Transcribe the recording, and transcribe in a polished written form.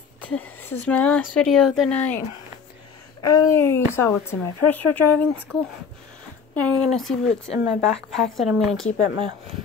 This is my last video of the night. Earlier you saw what's in my purse for driving school. Now you're going to see what's in my backpack that I'm going to keep at my